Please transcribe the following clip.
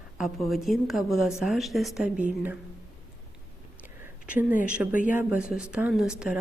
А поведінка була завжди стабільна. Вчини, щоби я безустанно старався.